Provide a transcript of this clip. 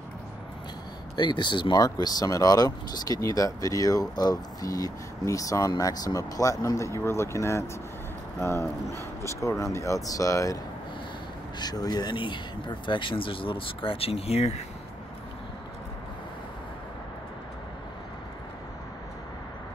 Hey, this is Mark with Summit Auto. Just getting you that video of the Nissan Maxima Platinum that you were looking at. Just go around the outside, show you any imperfections. There's a little scratching here.